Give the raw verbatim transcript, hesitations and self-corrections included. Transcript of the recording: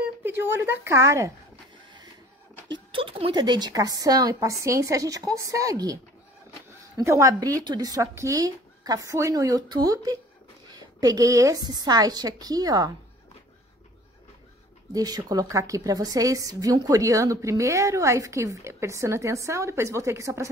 pedir o olho da cara. E tudo com muita dedicação e paciência a gente consegue. Então, abri tudo isso aqui, fui no YouTube, peguei esse site aqui, ó. Deixa eu colocar aqui pra vocês. Vi um coreano primeiro, aí fiquei prestando atenção, depois voltei aqui só pra